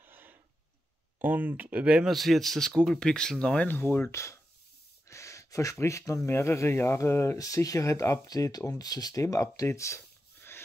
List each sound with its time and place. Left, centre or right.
0.0 s a sound: right
1.2 s speech: right
2.0 s speech: centre
3.6 s speech: left
4.1 s speech: left
5.0 s a sound: left
6.2 s speech: left
7.3 s speech: left
9.6 s a sound: left